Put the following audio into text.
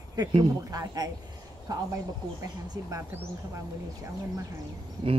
เขาบ่ขายให้ เขาเอาใบมะกรูดไป 50 บาท ถ้าเบิ่งเขาว่ามื้อนี้สิเอาเงินมาให้